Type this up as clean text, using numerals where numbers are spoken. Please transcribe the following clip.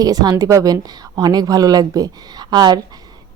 থেকে শান্তি পাবেন, অনেক ভালো লাগবে। আর।